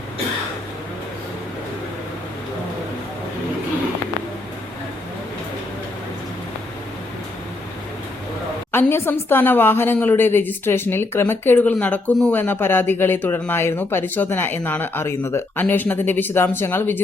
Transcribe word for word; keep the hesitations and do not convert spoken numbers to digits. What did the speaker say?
അന്യസംസ്ഥാന വാഹനങ്ങളുടെ രജിസ്ട്രേഷനിൽ ക്രമക്കേടുകൾ നടക്കുന്നുവെന്ന പരാതികളെ തുടർന്നായിരുന്നു പരിശോധന എന്നാണ് അറിയുന്നത്. അന്വേഷണത്തിന്റെ വിശദാംശങ്ങൾ.